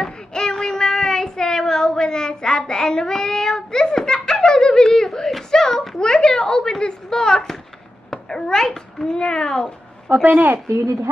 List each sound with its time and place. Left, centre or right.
0.0 s child singing: centre
5.5 s a sound: centre
6.4 s a woman's voice: left
8.1 s a sound: centre
8.9 s a child's voice: centre
10.1 s a woman's voice: right